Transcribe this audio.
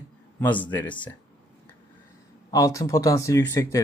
Mazı Deresi. Altın potansiyeli yüksek.